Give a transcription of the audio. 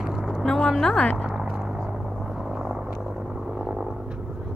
No, I'm not.